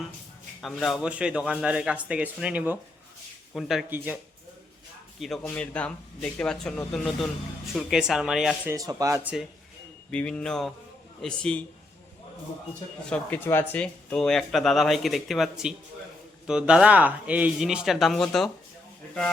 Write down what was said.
আমরা অবশ্যই দোকানদারের কাছ থেকে শুনে নিব কোনটার কী রকমের দাম। দেখতে পাচ্ছ নতুন নতুন সুরকেস আলমারি আছে, সোফা আছে, বিভিন্ন এসি সব কিছু আছে। তো একটা দাদা ভাইকে দেখতে পাচ্ছি। তো দাদা, এই জিনিসটার দাম কত? এটা।